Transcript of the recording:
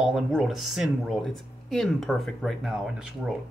Fallen world, a sin world. It's imperfect right now in this world.